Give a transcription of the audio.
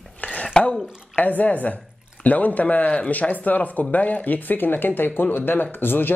أو إزازة. لو انت ما مش عايز تقرا في كوباية، يكفيك انك انت يكون قدامك زجاجة.